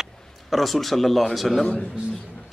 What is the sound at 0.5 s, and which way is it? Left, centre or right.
Speech, centre.